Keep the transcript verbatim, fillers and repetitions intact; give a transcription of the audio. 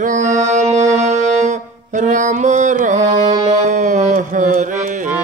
Rama Rama Rama Hare.